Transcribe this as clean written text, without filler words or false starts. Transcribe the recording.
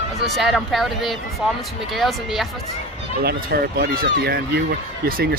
As I said, I'm proud of the performance from the girls and the effort. A lot of tired bodies at the end. You seen.